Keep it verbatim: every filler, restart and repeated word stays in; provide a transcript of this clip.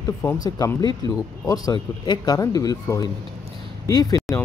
Forms a complete loop or circuit, a current will flow in it. ഈ phenomena.